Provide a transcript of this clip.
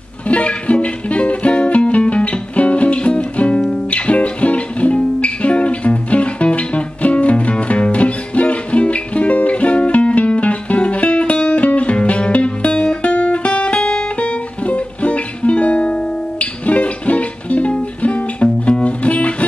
(no speech)